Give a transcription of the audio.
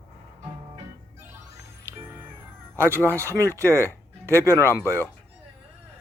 아, 지금 한 3일째 대변을 안 봐요.